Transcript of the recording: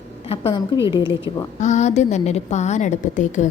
അപ്പോൾ നമുക്ക് വീഡിയോയിലേക്ക് പോകാം. ആദ്യം തന്നെ ഒരു പാൻ അടുപ്പത്തേക്ക്.